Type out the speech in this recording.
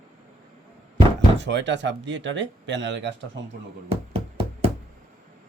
আমি 6টা ছাপ দিয়ে এটারে প্যানেলের কাজটা সম্পূর্ণ করব।